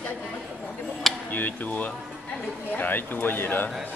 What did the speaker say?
Dưa chua, cải chua gì đó.